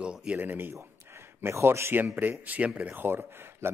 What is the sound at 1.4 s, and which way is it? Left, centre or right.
Speech, right.